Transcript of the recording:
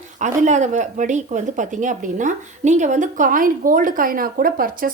அது இல்லாதபடிக்கு வந்து பார்த்தீங்க அப்படின்னா நீங்கள் வந்து காயின், கோல்டு காயினாக கூட பர்ச்சேஸ்.